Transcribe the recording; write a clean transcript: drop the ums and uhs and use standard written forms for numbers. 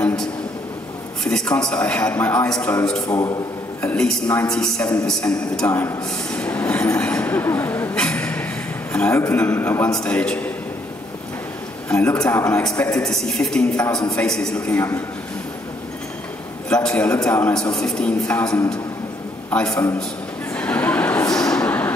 And for this concert, I had my eyes closed for at least 97% of the time. And I opened them at one stage, and I looked out and I expected to see 15,000 faces looking at me. But actually I looked out and I saw 15,000 iPhones.